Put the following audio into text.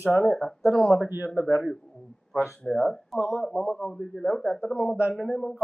ශානේ ඇත්තටම මට කියන්න බැරි ප්‍රශ්නයක්. මම කවුද කියලා ඇහුවොත් ඇත්තටම මම දන්නේ නෑ මං.